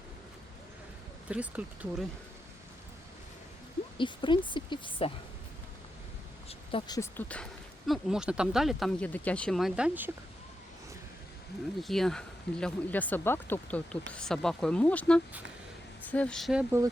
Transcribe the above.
Три скульптури. Ну і в принципі все. Щоб так щось тут. Ну, можна там далі, там є дитячий майданчик, є для собак, тобто тут з собакою можна. Це в Шебелі.